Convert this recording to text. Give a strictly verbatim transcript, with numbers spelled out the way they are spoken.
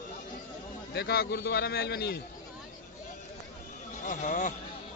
देखा गुरुद्वारा में आइल बनी। ओहो।